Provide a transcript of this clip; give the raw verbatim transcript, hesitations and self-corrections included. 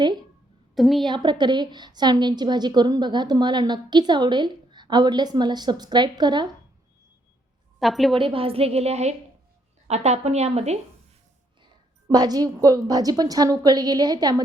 तुम्ही या प्रकारे सांडग्यांची भाजी करून बघा, तुम्हाला नक्कीच आवडेल. आवडल्यास मला सबस्क्राईब करा. आपले वडे भाजले गेले आहेत. आता आपण यामध्ये भाजी भाजी पण छान उकळली गेली आहे, त्यामध्ये.